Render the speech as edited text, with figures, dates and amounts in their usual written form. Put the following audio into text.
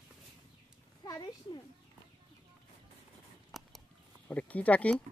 ওটা কি টাকি?